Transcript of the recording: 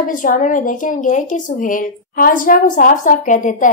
अब इस ड्रामे में देखेंगे कि सुहेल हाजरा को साफ साफ कह देता है।